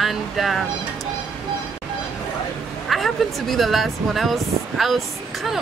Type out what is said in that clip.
And I happened to be the last one. I was kind of